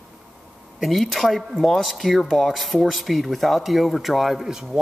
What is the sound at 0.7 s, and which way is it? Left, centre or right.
Speech, centre.